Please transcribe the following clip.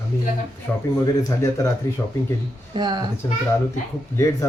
आम्ही शॉपिंग वगैरे झाली, आता रात्री शॉपिंग केली. त्याच्यानंतर आलो, ते खूप लेट झालं.